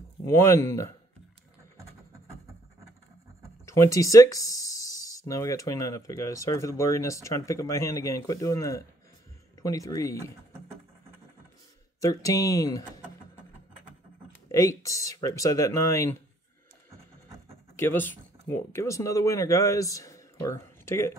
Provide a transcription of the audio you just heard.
1. 26. Now we got 29 up there, guys. Sorry for the blurriness. Trying to pick up my hand again. Quit doing that. 23. 13. 8. Right beside that 9. Give us another winner, guys. Or ticket.